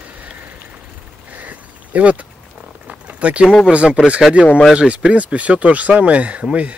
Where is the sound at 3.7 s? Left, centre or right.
Right.